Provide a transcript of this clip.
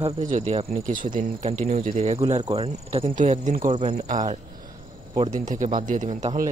যদি আপনি কিছুদিন কন্টিনিউ যদি রেগুলার করেন, এটা কিন্তু একদিন করবেন আর পরদিন থেকে বাদ দিয়ে দিবেন, তাহলে।